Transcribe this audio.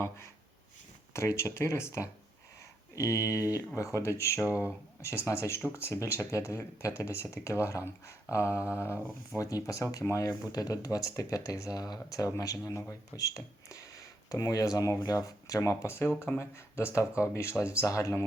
3400, і виходить, що 16 штук — це більше 50 кг. А в одній посилці має бути до 25 за це обмеження Нової почти. Тому я замовляв трьома посилками. Доставка обійшлась в загальному.